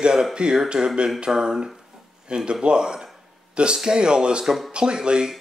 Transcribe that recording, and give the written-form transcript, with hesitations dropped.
That appear to have been turned into blood. The scale is completely